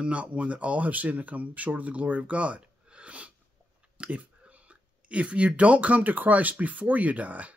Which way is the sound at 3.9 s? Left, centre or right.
Right.